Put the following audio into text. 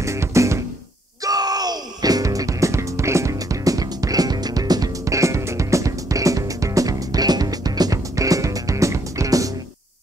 Go!